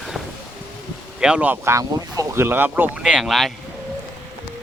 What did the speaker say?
แถวรอบข้างบ่มีผู้ขึ้นแล้วครับ ลมมันแฮงหลาย